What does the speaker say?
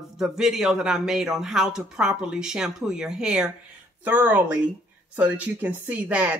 The video that I made on how to properly shampoo your hair thoroughly so that you can see that.